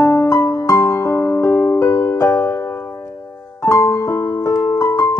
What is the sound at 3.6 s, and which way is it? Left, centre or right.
Music, left.